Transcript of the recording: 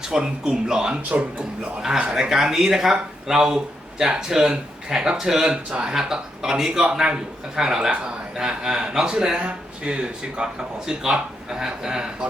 ชนกลุ่มหลอน ชนกลุ่มหลอน รายการนี้นะครับ เราจะเชิญแขกรับเชิญ ใช่ นะฮะตอนนี้ก็นั่งอยู่ข้างๆเราแล้ว ใช่ นะฮะน้องชื่ออะไรนะครับ ชื่อก๊อตครับผม ชื่อก๊อตนะฮะ ตอน